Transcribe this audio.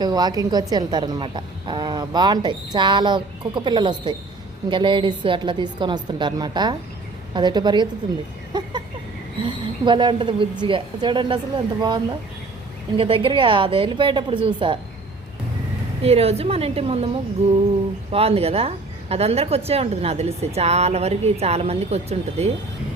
వాకింగ్కి వచ్చి వెళ్తారనమాట. బాగుంటాయి, చాలా కుక్క పిల్లలు వస్తాయి. ఇంకా లేడీస్ అట్లా తీసుకొని వస్తుంటారు అనమాట. అదెటు పరిగెత్తుతుంది, భలే ఉంటుంది బుజ్జిగా. చూడండి అసలు ఎంత బాగుందో. ఇంకా దగ్గరగా అది వెళ్ళిపోయేటప్పుడు చూసా. ఈరోజు మన ఇంటి ముందు ముగ్గు బాగుంది కదా, అది అందరికి వచ్చే ఉంటుంది నాకు తెలిసి, చాలా వరకు చాలా మందికి వచ్చి ఉంటుంది.